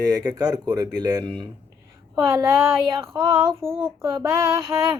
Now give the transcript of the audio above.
একাকার করে দিলেন। ওয়ালা ইয়াখাফু উকবাহা।